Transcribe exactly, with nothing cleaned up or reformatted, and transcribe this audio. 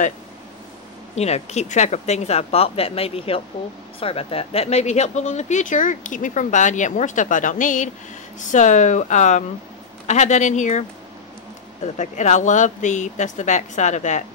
But, you know, keep track of things I've bought that may be helpful. Sorry about that. That may be helpful in the future. Keep me from buying yet more stuff I don't need. So, um, I have that in here. And I love the, that's the back side of that.